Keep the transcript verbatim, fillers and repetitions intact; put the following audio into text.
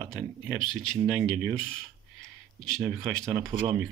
Zaten hepsi Çin'den geliyor. İçine birkaç tane program.